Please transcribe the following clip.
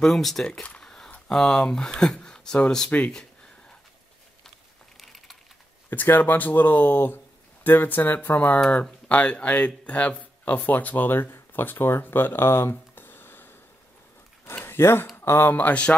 Boomstick, so to speak. It's got a bunch of little divots in it from our, I have a flux welder, flux core, but yeah, I shot.